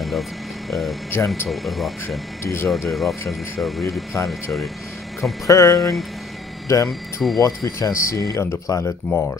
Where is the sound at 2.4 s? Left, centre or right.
Left.